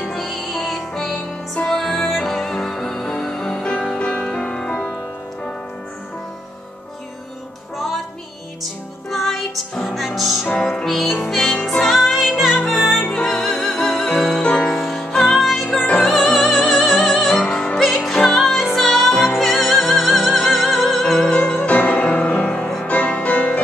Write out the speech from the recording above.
Things were new. You brought me to light and showed me things I never knew. I grew because of you.